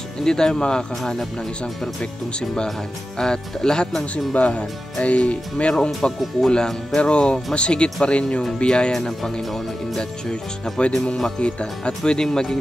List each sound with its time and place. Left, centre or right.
0.2 s speech: centre
3.2 s speech: centre
4.0 s speech: left
8.9 s speech: centre
10.8 s speech: left